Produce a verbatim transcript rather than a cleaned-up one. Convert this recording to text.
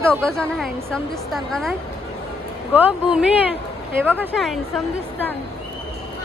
दोघ जण हँडसम दिसतात का नाही गो भूमी? हे बघ, कसे हँडसम दिसतात.